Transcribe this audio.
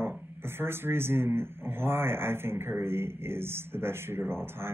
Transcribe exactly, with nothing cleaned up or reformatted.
The first reason why I think Curry is the best shooter of all time.